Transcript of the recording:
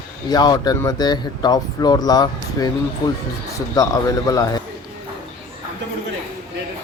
या हॉटेलमध्ये टॉप फ्लोअरला स्विमिंग पूल सुद्धा अवेलेबल आहे.